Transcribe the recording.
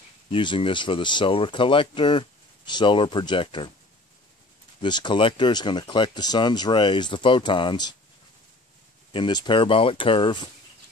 Using this for the solar collector, solar projector. This collector is going to collect the sun's rays, the photons, in this parabolic curve.